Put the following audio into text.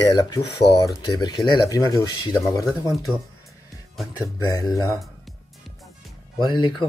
È la più forte perché lei è la prima che è uscita, ma guardate quanto è bella. Guarda le.